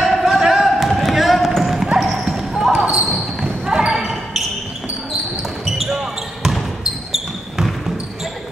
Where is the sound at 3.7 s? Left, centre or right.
Centre.